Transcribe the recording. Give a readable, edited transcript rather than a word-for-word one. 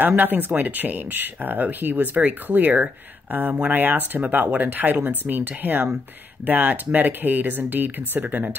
Nothing's going to change. He was very clear when I asked him about what entitlements mean to him, that Medicaid is indeed considered an